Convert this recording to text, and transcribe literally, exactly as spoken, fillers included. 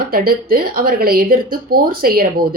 தடுத்து அவர்களை எதிர்த்து போர் செய்யற போது.